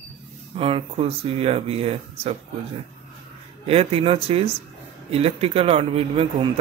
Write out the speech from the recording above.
और खुशियाँ भी है, सब कुछ है। ये तीनों चीज़ इलेक्ट्रिकल ऑर्बिट में घूमता।